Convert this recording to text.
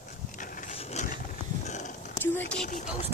Tu veux keep post.